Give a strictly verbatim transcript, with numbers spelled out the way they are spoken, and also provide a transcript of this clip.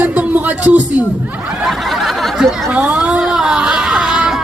Gantong mukha choosy. Ah!